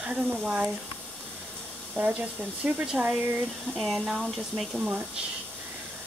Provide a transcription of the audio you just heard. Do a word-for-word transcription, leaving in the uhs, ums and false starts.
I don't know why, but I've just been super tired, and now I'm just making lunch.